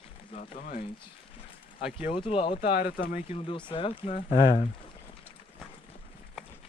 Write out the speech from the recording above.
Exatamente. Aqui é outra área também que não deu certo, né? É.